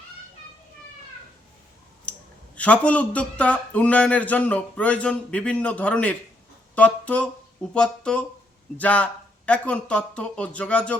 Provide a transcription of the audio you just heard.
সফল উদ্যোক্তা উন্নয়নের জন্য প্রয়োজন বিভিন্ন ধরনের তথ্য উপাত্ত, যা এখন তথ্য ও যোগাযোগ।